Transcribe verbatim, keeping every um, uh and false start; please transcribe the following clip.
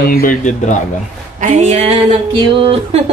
Ang bearded dragon. Ayan, ang cute.